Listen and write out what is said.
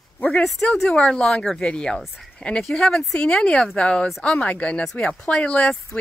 We're going to still do our longer videos. And if you haven't seen any of those, oh my goodness, we have playlists.